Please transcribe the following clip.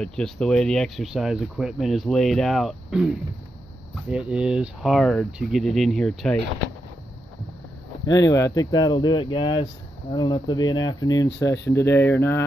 But just the way the exercise equipment is laid out, it is hard to get it in here tight. Anyway, I think that'll do it, guys. I don't know if there'll be an afternoon session today or not.